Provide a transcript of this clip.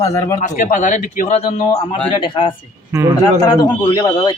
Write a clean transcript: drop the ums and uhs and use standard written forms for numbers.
আজকে বাজারে বিক্রি করার জন্য আমার দুইটা দেখা আছে। তারা যখন গরুলিয়া বাজার।